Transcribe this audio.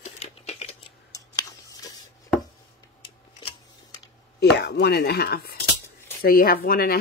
Yeah, 1.5. So you have 1.5.